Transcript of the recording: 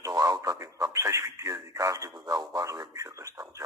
Auta, więc tam prześwit jest i każdy by zauważył, jakby się coś tam działo.